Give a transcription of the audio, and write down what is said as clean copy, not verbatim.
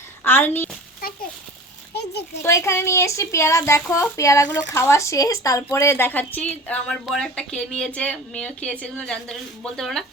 আর তো এখানে নিয়ে এসেছি পেয়ারা, দেখো পেয়ারাগুলো খাওয়া শেষ, তারপরে দেখাচ্ছি। আমার বর একটা খেয়ে নিয়েছে, মেয়ে খেয়েছে, এগুলো জানতে বলতে পারো না।